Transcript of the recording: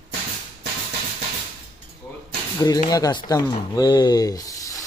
Grillnya custom, wes.